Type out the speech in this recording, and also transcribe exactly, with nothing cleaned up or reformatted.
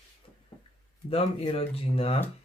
Dom i rodzina.